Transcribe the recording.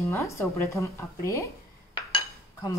સૌપ્રથમ આપણે ખમણ.